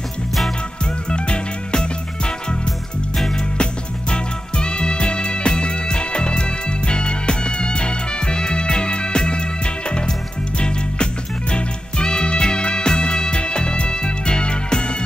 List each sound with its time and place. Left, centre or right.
1.1 s music: left
4.1 s music: left
11.5 s music: left